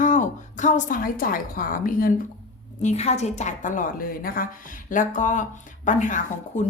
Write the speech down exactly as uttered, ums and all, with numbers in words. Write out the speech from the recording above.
เข้าเข้าซ้ายจ่ายขวามีเงิน มีค่าใช้จ่ายตลอดเลยนะคะ แล้วก็ปัญหาของคุณ